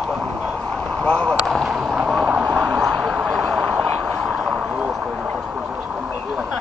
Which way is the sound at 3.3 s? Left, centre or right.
Centre.